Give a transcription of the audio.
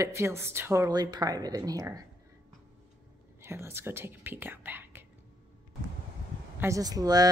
It feels totally private in here. Here, let's go take a peek out back. I just love